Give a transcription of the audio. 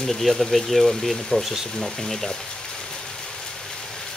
Of the other video and be in the process of knocking it up.